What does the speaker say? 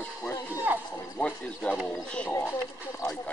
Question. What is that old song? I